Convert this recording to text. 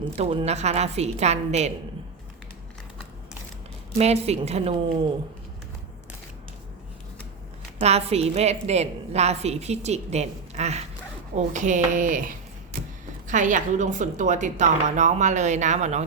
ตุลนะคะ ราศีกันเด่น เมษสิงห์ธนู ราศีเมษเด่น ราศีพิจิกเด่น อ่ะ โอเค ใครอยากดูดวงส่วนตัวติดต่อหมอน้องมาเลยนะ หมอน้อง